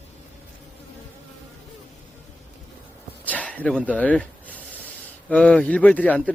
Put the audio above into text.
자, 여러분들, 일벌들이 안